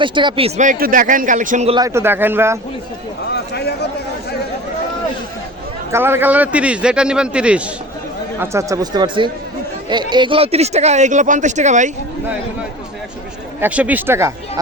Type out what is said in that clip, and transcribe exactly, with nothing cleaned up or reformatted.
পঞ্চাশ টাকা পিস। ভাই, একটু দেখেন কালেকশনগুলো, একটু দেখেন ভাই। কালার কালারে তিরিশ, যেটা নেবেন তিরিশ। আচ্ছা আচ্ছা, বুঝতে পারছি। এ- এগুলো তিরিশ টাকা, এগুলো পঞ্চাশ টাকা ভাই, একশো বিশ টাকা।